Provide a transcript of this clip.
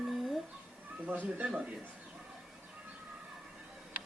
Poważny temat jest.